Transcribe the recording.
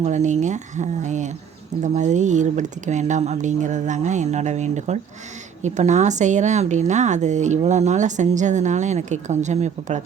உங்களை நீங்கள் இந்த மாதிரி ஈடுபடுத்திக்க வேண்டாம் அப்படிங்கிறது தாங்க என்னோடய வேண்டுகோள். இப்போ நான் செய்கிறேன் அப்படின்னா அது இவ்வளோ நாளாக செஞ்சதுனால எனக்கு கொஞ்சம் இப்போ பழக்கம்.